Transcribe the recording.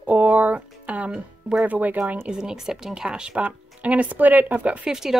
or wherever we're going isn't accepting cash. But I'm going to split it. I've got $50